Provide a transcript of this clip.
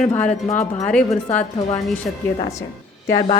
ભારતમાં ભારે વરસાદ થવાની શક્યતા છે. ત્યારબાદ.